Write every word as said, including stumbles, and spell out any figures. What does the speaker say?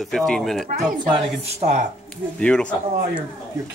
The fifteen minute. Doug Flanagan, stop. Beautiful. Oh, you're, you're.